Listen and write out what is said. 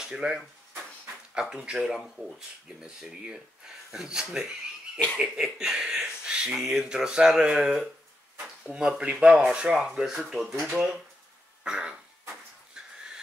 Paștele, atunci eram hoț de meserie, înțelegi? Și într-o seară, cum mă plimbam așa, am găsit o dubă.